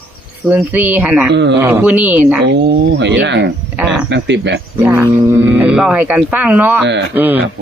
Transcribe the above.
04 หั่นน่ะ เออ ให้ผู้นี้น่ะ โอ้ ให้อีนาง นางติ๊บแหม จ้า เว้าให้กันฟังเนาะ เออ ครับ